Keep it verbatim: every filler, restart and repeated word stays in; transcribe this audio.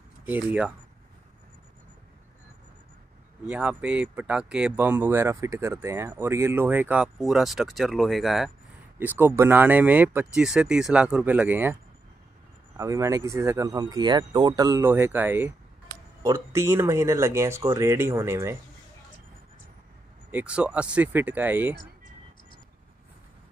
Area. यहाँ पे पटाखे बम वगैरह फिट करते हैं। और ये लोहे का पूरा स्ट्रक्चर लोहे का है। इसको बनाने में पच्चीस से तीस लाख रुपए लगे हैं। अभी मैंने किसी से कंफर्म किया है, टोटल लोहे का है ये। और तीन महीने लगे हैं इसको रेडी होने में। एक सौ अस्सी फीट का है ये।